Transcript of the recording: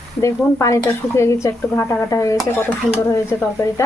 দেখুন পানিটা শুকিয়ে গেছে, একটু ঘাটা ঘাটা হয়ে গেছে, কত সুন্দর হয়েছে তরকারিটা।